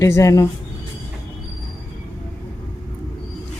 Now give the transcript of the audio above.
Design.